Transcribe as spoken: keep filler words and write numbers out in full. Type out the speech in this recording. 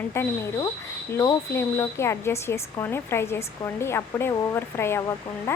మంటని మీరు లో ఫ్లేమ్లోకి అడ్జస్ట్ చేసుకొని ఫ్రై చేసుకోండి. అప్పుడే ఓవర్ ఫ్రై అవ్వకుండా.